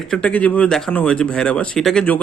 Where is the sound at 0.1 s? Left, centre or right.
Centre.